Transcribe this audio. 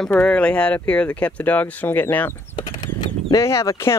Temporarily had up here that kept the dogs from getting out. They have a kennel.